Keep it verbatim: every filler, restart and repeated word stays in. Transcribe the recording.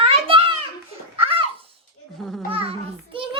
Anne! Ay!